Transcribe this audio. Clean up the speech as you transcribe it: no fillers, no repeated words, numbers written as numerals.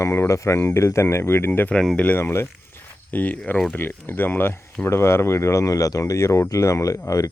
നമ്മളിവിടെ ഫ്രണ്ടിൽ തന്നെ, വീടിന്റെ ഫ്രണ്ടിൽ നമ്മൾ ഈ റോട്ടിൽ, ഇത് നമ്മളെ ഇവിടെ വേറെ വീടുകളൊന്നും ഇല്ലാത്തതുകൊണ്ട് ഈ റോട്ടിൽ നമ്മൾ അവർക്ക്.